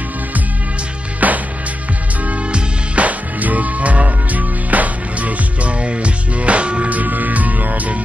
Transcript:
Lil Pop, Lil Stone, what's up? Ring a ling, all them.